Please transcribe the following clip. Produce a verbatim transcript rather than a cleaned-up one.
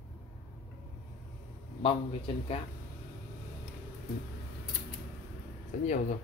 Bong cái chân cáp rất nhiều rồi.